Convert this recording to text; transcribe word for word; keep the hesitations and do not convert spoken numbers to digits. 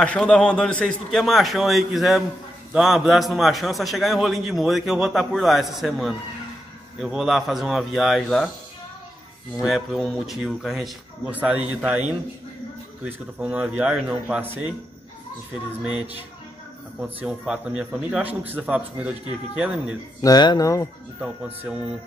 Machão da Rondônia, não sei se tu que é machão aí, quiser dar um abraço no machão, é só chegar em Rolim de Moura que eu vou estar por lá essa semana. Eu vou lá fazer uma viagem lá. Não é por um motivo que a gente gostaria de estar indo. Por isso que eu tô falando uma viagem, não um passeio. Infelizmente, aconteceu um fato na minha família. Eu acho que não precisa falar pros comedores de queijo o que que é, né, mineiro? É, não. Então, aconteceu um